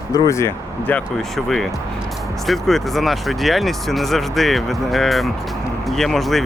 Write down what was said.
Друзі, дякую, що ви слідкуєте за нашою діяльністю. Не завжди є можливість.